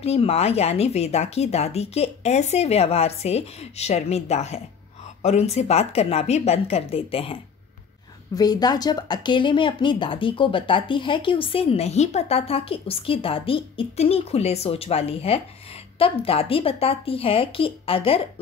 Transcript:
अपनी माँ यानी वेदा की दादी के ऐसे व्यवहार से शर्मिंदा है और उनसे बात करना भी बंद कर देते हैं। वेदा जब अकेले में अपनी दादी को बताती है कि उसे नहीं पता था कि उसकी दादी इतनी खुले सोच वाली है, तब दादी बताती है कि अगर